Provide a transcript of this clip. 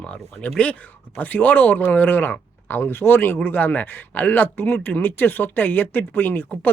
மாறுவான். எப்படி? பசியோடு ஒருத்தன் இருக்கிறான், அவனுக்கு சோறு நீ கொடுக்காம நல்லா துண்ணுட்டு மிச்ச சொத்தை எத்துட்டு போய் நீ குப்பை.